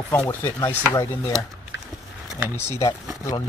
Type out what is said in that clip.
Phone would fit nicely right in there. And you see that little